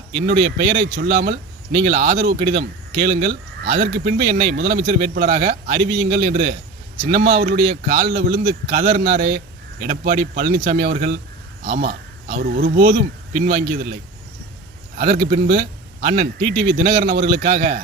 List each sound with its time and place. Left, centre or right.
0.6 s speech: right
14.9 s speech: right